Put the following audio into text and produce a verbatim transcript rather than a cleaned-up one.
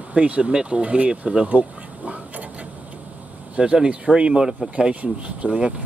Piece of metal here for the hook. So there's only three modifications to the actual.